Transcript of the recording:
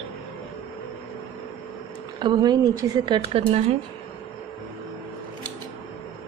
अब हमें नीचे से कट करना है।